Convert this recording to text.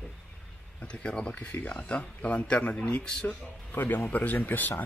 Guardate che roba, che figata. La lanterna di Nix. Poi abbiamo per esempio Sun.